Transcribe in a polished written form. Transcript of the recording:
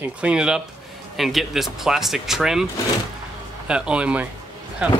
Can clean it up and get this plastic trim that only my